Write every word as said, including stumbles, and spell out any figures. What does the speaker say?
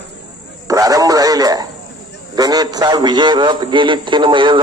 प्रारंभ झालेली आहे. गणेशचा विजय रथ गेली तीन महिने.